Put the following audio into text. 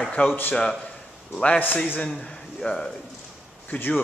Coach, last season, could you